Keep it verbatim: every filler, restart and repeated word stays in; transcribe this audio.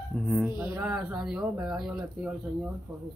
Ujú. Pues gracias a Dios, ¿verdad? Yo le pido al Señor por